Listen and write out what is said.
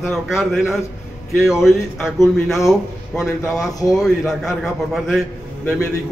Lázaro Cárdenas, que hoy ha culminado con el trabajo y la carga por parte de Médico.